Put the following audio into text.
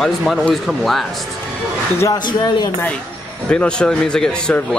Why does mine always come last? Because you're Australian, mate. Being Australian means I get served